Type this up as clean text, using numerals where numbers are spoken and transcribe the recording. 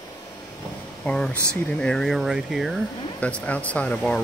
Our seating area right here. That's outside of our